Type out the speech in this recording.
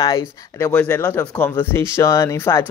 Guys, there was a lot of conversation. In fact,